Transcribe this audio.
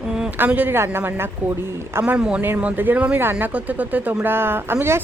আমি যদি রান্না বান্না করি, আমার মনের মধ্যে যেরকম আমি রান্না করতে করতে তোমরা, আমি জাস্ট।